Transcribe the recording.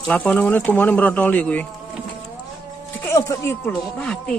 Lapone ngene kumane mrotoli kuwi. Dikek obat iku lho mati.